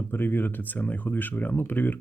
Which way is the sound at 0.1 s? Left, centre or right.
Left.